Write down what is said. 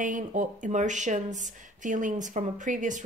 Pain or emotions, feelings from a previous